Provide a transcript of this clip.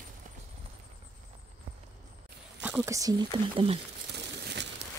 Aku kesini teman-teman.